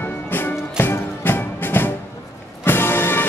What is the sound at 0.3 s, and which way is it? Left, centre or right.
Music, left.